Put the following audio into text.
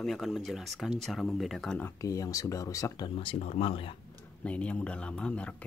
Kami akan menjelaskan cara membedakan aki yang sudah rusak dan masih normal ya. Nah, ini yang udah lama merek.